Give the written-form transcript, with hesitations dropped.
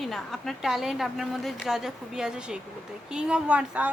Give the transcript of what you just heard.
না, আপনার ট্যালেন্ট, আপনার মধ্যে যা যা খুবই আছে সেইগুলোতে। King of wands.